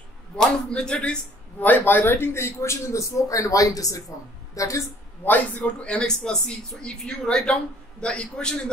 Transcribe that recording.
One method is by writing the equation in the slope and y-intercept form. That is, y is equal to mx plus c. So if you write down the equation in the